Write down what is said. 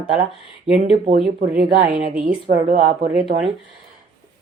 తల ఎండిపోయి పుర్రెగా అయినది. ఈశ్వరుడు ఆ పుర్రెతోనే.